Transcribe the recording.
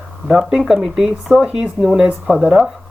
Drafting Committee. So he is known as father of